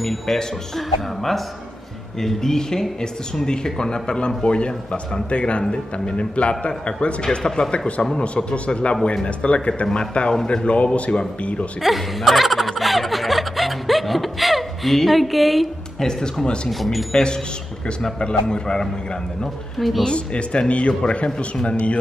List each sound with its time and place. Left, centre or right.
0.0 s a man's voice: centre; by 7.2 s left
7.2 s a man's voice: centre
11.8 s snicker: centre
16.0 s speech: centre
16.6 s speech: centre
17.1 s a man's voice: centre
20.0 s a man's voice: left